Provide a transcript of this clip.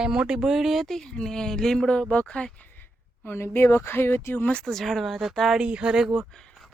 મોટી બોયડી હતી અને લીમડો બખાય અને બે બખાઈ હતી, મસ્ત ઝાડવા હતા, તાળી, હરેગવો.